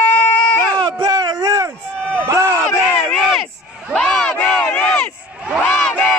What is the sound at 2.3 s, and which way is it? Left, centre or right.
Run, right.